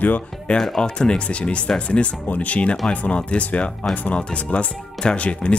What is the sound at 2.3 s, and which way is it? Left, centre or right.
Speech, left.